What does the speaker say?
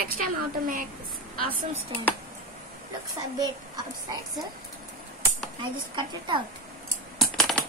Next time how to make this awesome stone. Looks a bit outside, so I just cut it out.